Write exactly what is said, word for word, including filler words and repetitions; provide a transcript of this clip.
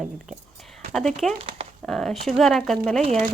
ಇದಕ್ಕೆ. ಅದಕ್ಕೆ ಶುಗರ್ ಹಾಕಿದ್ಮೇಲೆ ಎರಡು.